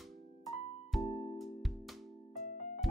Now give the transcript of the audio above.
(no speech)